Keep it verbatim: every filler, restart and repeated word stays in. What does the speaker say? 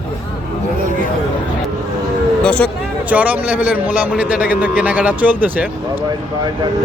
দর্শক, চরম লেভেলের মোলামুলিতে এটা কিন্তু কেনাকাটা চলতেছে।